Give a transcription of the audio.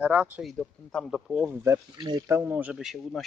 Raczej tam do połowy pełną, żeby się unosić.